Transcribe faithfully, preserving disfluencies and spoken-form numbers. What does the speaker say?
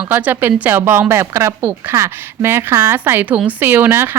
ก็จะเป็นแจ่วบองแบบกระปุกค่ะ แม่ค้าใส่ถุงซีลนะคะ